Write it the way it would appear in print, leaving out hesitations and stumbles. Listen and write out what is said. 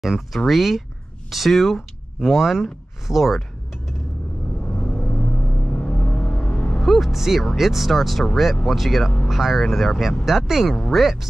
In 3, 2, 1, floored. Whew, see, it starts to rip once you get up higher into the RPM. That thing rips.